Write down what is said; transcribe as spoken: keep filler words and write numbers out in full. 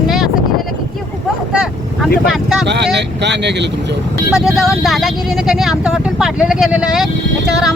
नाही असं केलेलं किती उभं होतं आमचं बांधकाम. काय अन्याय काय अन्याय केला तुमच्यावर? मध्ये जाऊन दादागिरीने त्यांनी आमचं हॉटेल पाडलेलं गेलेलं आहे. त्याच्यावर.